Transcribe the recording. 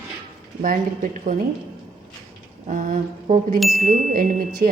బాండికి పెట్టుకొని పోపు దినుసులు, ఎండుమిర్చి.